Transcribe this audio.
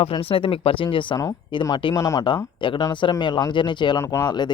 మా ఫ్రెండ్స్ని అయితే మీకు పరిచయం చేస్తాను. ఇది మా టీం అన్నమాట. ఎక్కడైనా సరే మేము లాంగ్ జర్నీ చేయాలనుకున్నా లేదా.